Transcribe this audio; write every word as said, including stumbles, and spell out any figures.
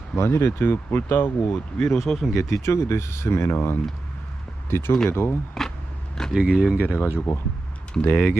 만일에 저 뿔따구 위로 솟은 게 뒤쪽에도 있었으면은 뒤쪽에도 여기 연결해 가지고 네 개.